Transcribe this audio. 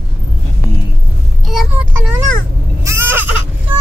Ida muta, Nona.